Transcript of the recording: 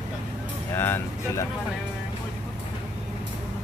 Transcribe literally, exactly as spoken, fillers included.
Yan sila.